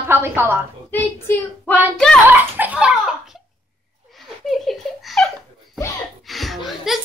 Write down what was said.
Probably fall off. 3, 2, 1, go! This